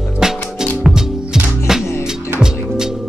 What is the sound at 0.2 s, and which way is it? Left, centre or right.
Music, right.